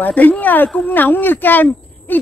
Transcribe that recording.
Tính cũng nóng như kem.